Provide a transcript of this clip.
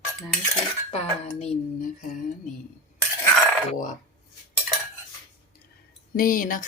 น้ำพริกปลานิลนะคะ นี่ บวบ นี่นะคะ